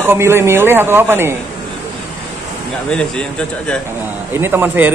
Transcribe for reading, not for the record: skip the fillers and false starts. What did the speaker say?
Kau milih-milih atau apa nih? Nggak milih sih, yang cocok aja. Nah, ini teman Ferry.